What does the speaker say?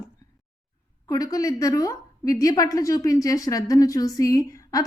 కొడుకులిద్దరూ విద్య పట్ల చూపించే శ్రద్ధను చూసి.